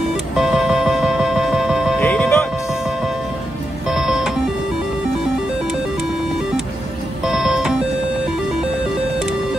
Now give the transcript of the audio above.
80 bucks.